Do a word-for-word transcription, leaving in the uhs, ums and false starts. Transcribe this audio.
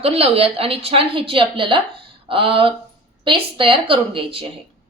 झाकण लावूयात आणि छान ह्याची आपल्याला पेस्ट तयार करून घ्यायची आहे.